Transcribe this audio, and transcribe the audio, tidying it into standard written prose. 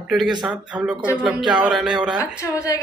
Update के साथ हम लोग को मतलब क्या हो रहा है नहीं हो रहा है। अच्छा हो जाएगा।